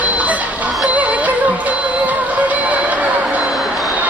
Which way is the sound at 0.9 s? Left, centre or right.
Right.